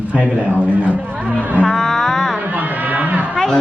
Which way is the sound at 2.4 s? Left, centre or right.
Right.